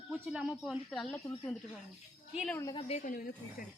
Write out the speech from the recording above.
பூச்சி இல்லாமல் இப்போ வந்து நல்லா துளுத்து வந்துட்டு பாருங்க. கீழே உள்ளது அப்படியே கொஞ்சம் கொஞ்சம் பூச்சி அடிக்கும்.